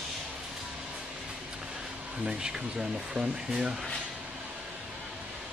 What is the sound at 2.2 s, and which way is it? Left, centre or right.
Speech, centre.